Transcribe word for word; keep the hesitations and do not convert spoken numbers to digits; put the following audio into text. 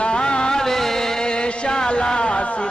आवे शाला।